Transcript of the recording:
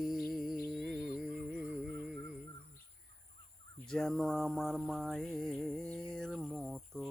যেন আমার মায়ের মতো।